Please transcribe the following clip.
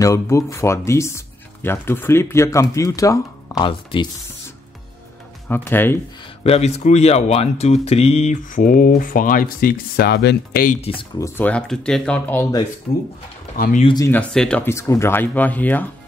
Notebook. For this, you have to flip your computer as this. Okay, we have a screw here, 1, 2, 3, 4, 5, 6, 7, 8 screws. So I have to take out all the screw. I'm using a set of screwdriver here.